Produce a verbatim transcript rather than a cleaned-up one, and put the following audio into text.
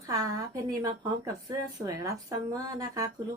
ค่ะเพนนีมาพร้อมกับเสื้อสวยรับซัมเมอร์นะคะ คุณลูก